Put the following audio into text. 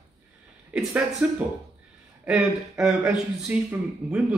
It's that simple. And as you can see from